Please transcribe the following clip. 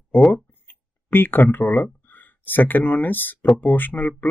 or P controller. Second one is proportional